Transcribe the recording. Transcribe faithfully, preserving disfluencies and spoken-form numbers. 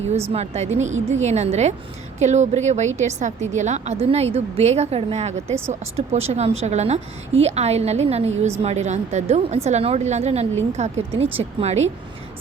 Use ಮಾಡ್ತಾಯಿದ್ದೀನಿ. ಇದು ಏನಂದರೆ ಕೆಲವೊಬ್ಬರಿಗೆ ವೈಟ್ ಹೇರ್ಸ್ ಆಗ್ತಿದೆಯಲ್ಲ, ಅದನ್ನು ಇದು ಬೇಗ ಕಡಿಮೆ ಆಗುತ್ತೆ. ಸೊ ಅಷ್ಟು ಪೋಷಕಾಂಶಗಳನ್ನು ಈ ಆಯಿಲ್ನಲ್ಲಿ ನಾನು ಯೂಸ್ ಮಾಡಿರೋ ಅಂಥದ್ದು. ಒಂದು ಸಲ ನೋಡಿಲ್ಲ ಅಂದರೆ ನಾನು ಲಿಂಕ್ ಹಾಕಿರ್ತೀನಿ, ಚೆಕ್ ಮಾಡಿ.